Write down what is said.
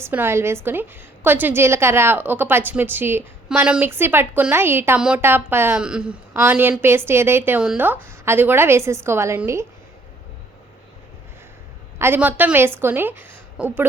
Spoon oil వేసుకొని కొంచెం జీలకర్ర, ఒక పచ్చిమిర్చి, మనం మిక్సీ పట్టుకున్న ఈ tomato onion paste ఏదైతే ఉందో అది కూడా వేసేసుకోవాలండి. అది మొత్తం వేసుకొని ఇప్పుడు.